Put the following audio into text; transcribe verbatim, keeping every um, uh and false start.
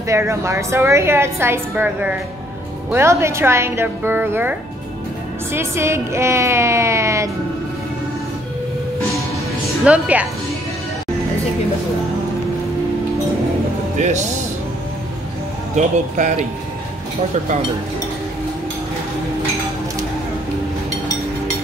Veramar. So we're here at Size Burger. We'll be trying their burger, sisig, and lumpia. Look at this. Double patty. Quarter pounder.